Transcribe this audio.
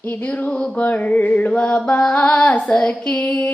ಇದಿರುಗೊಳ್ಳುವ ಬಾಸಕಿ.